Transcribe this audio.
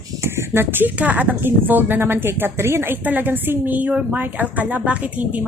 Na chika at ang involved na naman kay Kathryn ay talagang si Mayor Mark Alcala. Bakit hindi